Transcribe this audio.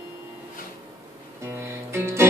(no speech)